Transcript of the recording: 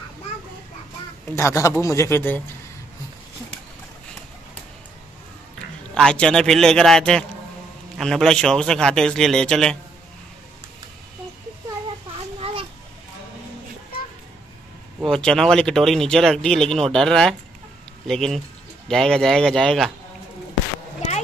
दादा अबू मुझे भी दे। आज चने फिर लेकर आए थे, हमने बड़ा शौक से खाते इसलिए ले चले। वो चना वाली कटोरी नीचे रख दी, लेकिन वो डर रहा है, लेकिन जाएगा जाएगा जाएगा।